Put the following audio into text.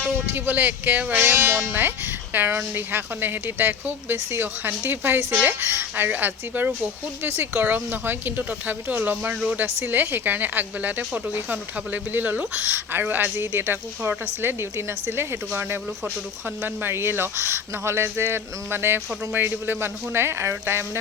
উঠিবলৈ একেবাৰে মন নাই, কাৰণ ৰিহাখনে সেতি তাই খুব বেছি অশান্তি পাইছিলে। আৰু আজি বাৰু বহুত বেছি গৰম নহয়, কিন্তু তথাপিতো অলপমান ৰ'দ আছিলে, সেইকাৰণে আগবেলাতে ফটোকেইখন উঠাবলৈ বুলি ল'লোঁ। আৰু আজি দেউতাকো ঘৰত আছিলে, ডিউটি নাছিলে, সেইটো কাৰণে বোলো ফটো দুখনমান মাৰিয়ে লওঁ, নহ'লে যে মানে ফটো মাৰি দিবলৈ মানুহো নাই। আৰু তাই মানে।